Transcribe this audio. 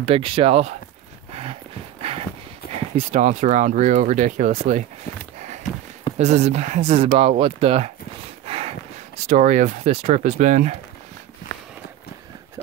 Big Shell. He stomps around real ridiculously. This is about what the story of this trip has been.